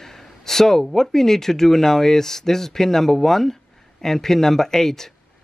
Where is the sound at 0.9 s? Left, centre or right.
Centre.